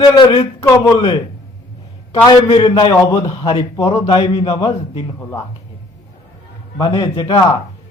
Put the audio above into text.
হৃদকমলে কায়েমের নাই অবধারী, পরদায়মি নামাজ দিন হলো আখের। মানে যেটা